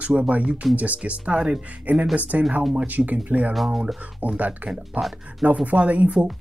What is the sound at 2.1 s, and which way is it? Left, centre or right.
Speech, right.